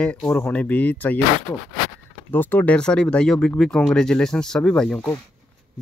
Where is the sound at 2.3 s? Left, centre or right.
Left.